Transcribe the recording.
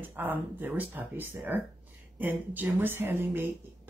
There was puppies there, and Jim was handing me